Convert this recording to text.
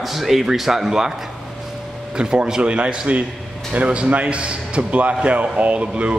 This is Avery Satin Black. Conforms really nicely, and it was nice to black out all the blue.